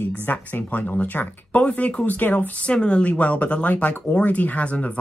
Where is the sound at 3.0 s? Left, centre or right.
Left.